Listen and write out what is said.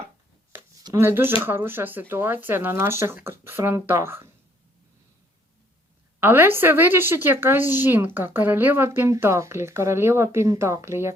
Не дуже хороша ситуація на наших фронтах. Але все вирішить якась жінка, королева Пентаклі, королева Пентаклі.